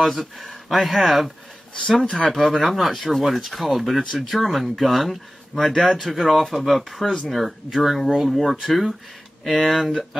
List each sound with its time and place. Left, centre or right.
0.0 s speech: centre
2.0 s speech: centre
2.3 s speech: centre